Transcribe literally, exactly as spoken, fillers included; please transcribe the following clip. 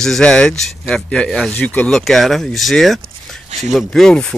Is Edge, as you can look at her. You see her? She look beautiful.